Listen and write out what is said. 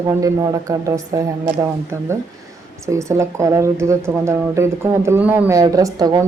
ತೊಗೊಂಡು ನೋಡಕ್ಕ ಡ್ರೆಸ್ ಹೆಂಗದಾವ ಅಂತಂದು. ಸೊ ಈ ಸಲ ಕಾಲರ್ ಇದ್ದಿದ್ದು ತೊಗೊಂಡಾಳ ನೋಡ್ರಿ. ಇದಕ್ಕೂ ಮೊದಲು ಒಮ್ಮೆ ಡ್ರೆಸ್ ತೊಗೊಂಡು.